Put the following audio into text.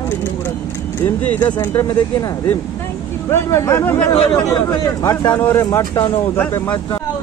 Rim जी इधर centre में देखिए ना। रिम मत टानो रे, मत टानो उधर पे मत।